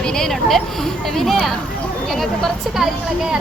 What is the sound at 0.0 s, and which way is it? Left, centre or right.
Speech, centre.